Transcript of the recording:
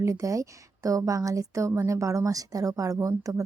দেয়। তো বাঙালির তো মানে 12 মাসে 13 পার্বণ, তোমরা।